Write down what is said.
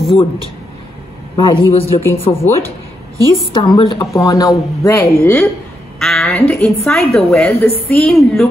Wood. While he was looking for wood, he stumbled upon a well, and inside the well, the scene looked